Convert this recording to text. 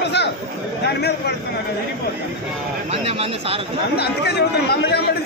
దాని మీద పడుతున్నారు, అందుకే చెబుతున్నాను మంద కాబట్టి.